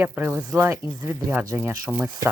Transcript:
Я привезла із відрядження, що ми з.